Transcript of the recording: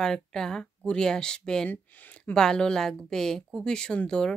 পার্কটা ঘুরে আসবেন, ভালো লাগবে, খুবই সুন্দর।